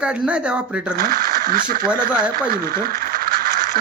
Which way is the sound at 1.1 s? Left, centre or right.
Right.